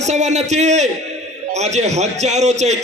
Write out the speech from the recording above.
વસાવા નથી, આજે હજારો.